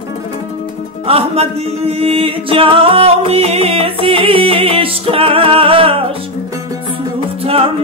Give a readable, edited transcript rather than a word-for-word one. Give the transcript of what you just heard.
احمدی جامی ز عشقش سوختم.